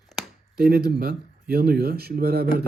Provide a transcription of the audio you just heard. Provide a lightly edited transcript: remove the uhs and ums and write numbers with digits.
Denedim ben. Yanıyor. Şimdi beraber de.